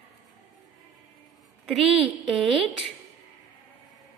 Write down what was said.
3 8.